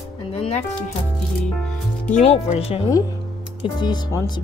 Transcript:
And then next we have the Nemo version. It's these ones.